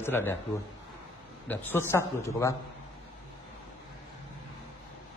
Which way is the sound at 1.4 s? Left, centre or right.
Centre.